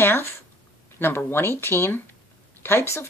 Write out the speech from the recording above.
Math, number 118, types of